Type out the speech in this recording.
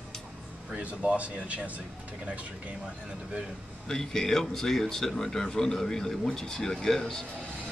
Braves had lost and he had a chance to take an extra game in the division. You can't help but see it sitting right there in front of you. They want you to see it, I guess.